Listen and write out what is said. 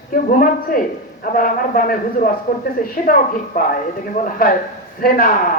কেউ ঘুমাচ্ছে, আবার আমার বামে হুজুর ওয়াজ করতেছে, সেটাও ঠিক পায়। এটাকে বলা হয় সেনা।